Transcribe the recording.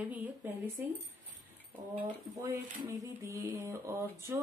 भी है पहले से ही, और वो एक मेरी दी, और जो।